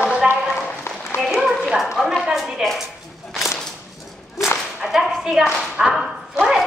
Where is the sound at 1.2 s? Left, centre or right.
Centre.